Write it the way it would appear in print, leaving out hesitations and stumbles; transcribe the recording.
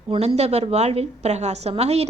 உணர்ந்தவர் வாழ்வில் பிரகாசமாக.